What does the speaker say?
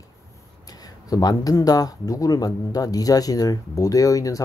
그래서 만든다. 누구를 만든다? 네 자신을 뭐 되어 있는.